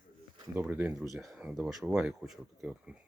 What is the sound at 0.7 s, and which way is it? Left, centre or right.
Speech, right.